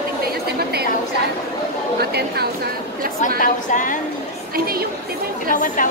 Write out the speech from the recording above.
Tingnan, di ba 10,000? 10,000 plus 1,000. Ay, hindi, yung, di ba yung plus? 1,000.